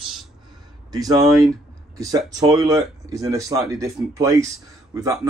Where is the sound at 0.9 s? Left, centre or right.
Centre.